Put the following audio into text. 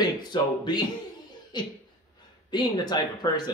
So being the type of person